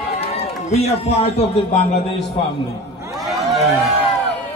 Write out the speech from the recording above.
We are part of the Bangladesh family. Yeah.